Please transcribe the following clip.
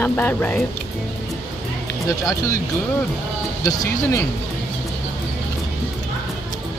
Not bad, right? That's actually good. The seasoning.